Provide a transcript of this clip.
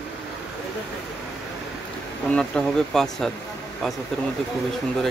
ওড়নাটা হবে 5 হাত, 5 হাতের মধ্যে খুবই সুন্দর।